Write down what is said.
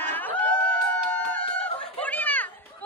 बरिया।